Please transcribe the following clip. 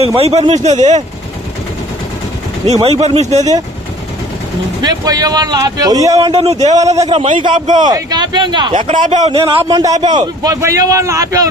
నీకు mic permission ఏది? నీకు మైక్ పర్మిషన్ ఏది? నువ్వే పోయేవాళ్ళు ఆపావు. పోయావంటే నువ్వు దేవాలయం దగ్గర మైక్ ఆపుకో. మైక్ ఆపాంగా. ఎక్కడ ఆపావు? నేను ఆపమంటే ఆపావు. పోయేవాళ్ళని ఆపావు.